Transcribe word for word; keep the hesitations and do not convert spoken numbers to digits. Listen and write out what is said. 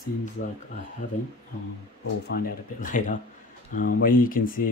Seems like I haven't, um, but we'll find out a bit later. Um, what you can see.